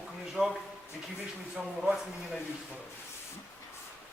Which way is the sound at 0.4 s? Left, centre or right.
Centre.